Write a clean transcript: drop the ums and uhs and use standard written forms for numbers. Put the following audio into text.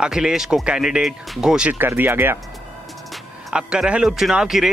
अखिलेश को कैंडिडेट घोषित कर दिया गया। अब करहल उपचुनाव की रेस।